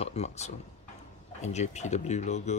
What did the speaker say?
Marks on NJPW logo.